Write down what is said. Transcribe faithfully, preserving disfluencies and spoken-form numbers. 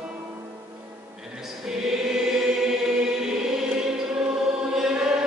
En espíritu y en